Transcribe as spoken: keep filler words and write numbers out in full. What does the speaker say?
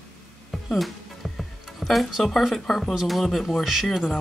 Hmm. Okay, so Perfect Purple is a little bit more sheer than I